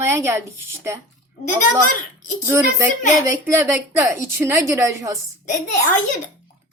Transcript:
Geldik işte. Allah. Dede dur. İçine Dur bekle bekle bekle. İçine gireceğiz. Dede hayır.